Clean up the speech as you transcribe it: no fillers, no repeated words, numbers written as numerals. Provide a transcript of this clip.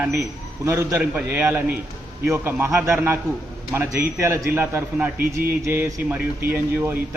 పునరుద్ధరింపజేయాలని ఈ యొక్క మహాధర్నాకు మన జగిత్యాల జిల్లా తరఫున టీజీజేఏసీ మరియు టీఎన్జిఓ ఇతర.